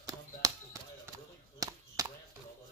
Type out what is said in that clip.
Come back to bite them. Early three from Crampton, although.